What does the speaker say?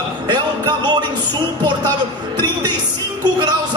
É um calor insuportável, 35 graus.